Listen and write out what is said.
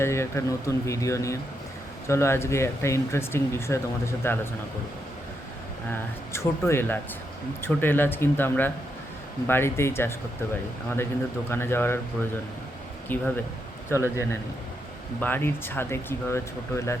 আজকে একটা নতুন ভিডিও নিয়ে। চলো আজকে একটা ইন্টারেস্টিং বিষয় তোমাদের সাথে আলোচনা করব। ছোটো এলাচ। ছোটো এলাচ কিন্তু আমরা বাড়িতেই চাষ করতে পারি, আমাদের কিন্তু দোকানে যাওয়ার আর প্রয়োজন নেই। কীভাবে চলো জেনে নিই বাড়ির ছাদে কীভাবে ছোটো এলাচ।